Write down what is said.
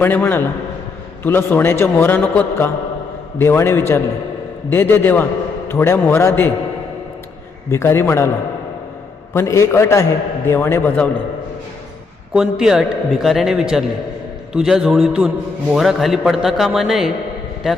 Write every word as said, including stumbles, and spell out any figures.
म्हणाला, तुला सोन्याच्या मोहरा नकोत का? देवाने विचारले. दे दे देवा, थोड्या मोहरा दे, भिकारी म्हणाला. पण एक अट आहे, देवाने बजावले. कोणती अट? भिकाऱ्याने विचारले. तुझ्या झोळीतून मोहरा खाली पडता कामा नये. त्या.